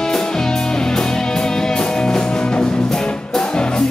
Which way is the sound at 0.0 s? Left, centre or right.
Centre.